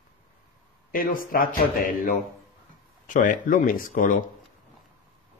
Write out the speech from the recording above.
E lo stracciatello, cioè lo mescolo.